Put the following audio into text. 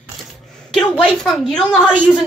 Get away from me. You don't know how to use a